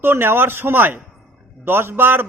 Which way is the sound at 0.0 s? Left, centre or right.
Right.